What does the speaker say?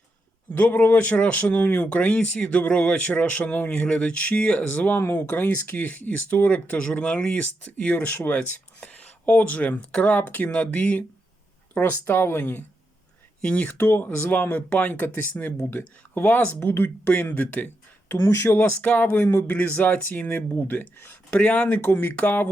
Доброго вечора, шановні українці, доброго вечора, шановні глядачі. З вами український історик та журналіст Ігор Швець. Отже, крапки над «і» розставлені, і ніхто з вами панькатись не буде. Вас будуть пиндити, тому що ласкавої мобілізації не буде. Пряником і кавою.